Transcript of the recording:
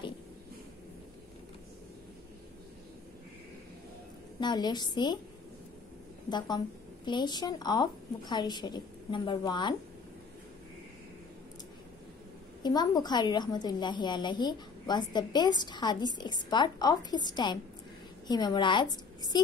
Now let's see the compilation of Bukhari Sharif. Number 1. Imam Bukhari Rahmatullahi Alaihi was the best hadith expert of his time. He memorized